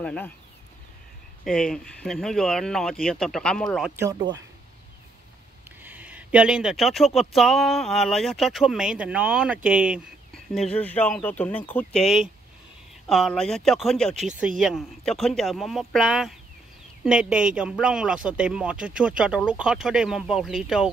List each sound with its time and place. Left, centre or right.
0.0 s speech: centre
1.4 s speech: centre
4.0 s speech: centre
5.8 s a sound: centre
7.2 s speech: centre